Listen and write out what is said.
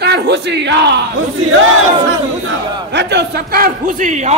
হুঁশিয়ার, হুঁশিয়ার, রাজ্য সরকার হুঁশিয়ার।